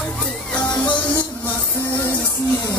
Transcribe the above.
I'ma live my fantasy.